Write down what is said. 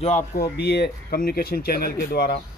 जो आपको BA communication channel के द्वारा।